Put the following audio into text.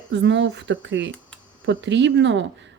Знов таки потрібно.